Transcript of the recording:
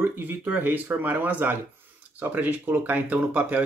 E Vitor Reis formaram a zaga. Só para a gente colocar então no papel.